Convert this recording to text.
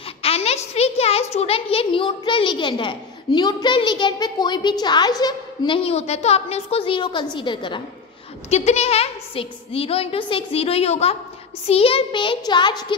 NH3 क्या है student? ये न्यूट्रल लिगेंड है। न्यूट्रल लिगेंड पे कोई भी चार्ज नहीं होता है, तो आपने उसको 0 कंसीडर करा। कितने हैं? 6, 0 इंटू 6 0 ही होगा। Cl पे चार्ज।